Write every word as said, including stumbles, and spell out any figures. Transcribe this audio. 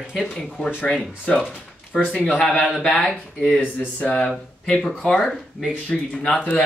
Hip and core training. So first thing you'll have out of the bag is this uh, paper card. Make sure you do not throw that